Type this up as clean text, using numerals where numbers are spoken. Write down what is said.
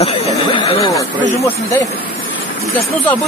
Ну, вы же можете не доехать. Скажешь, ну забыл.